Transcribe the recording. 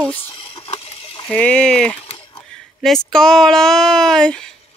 เฮ้ Let's go เลย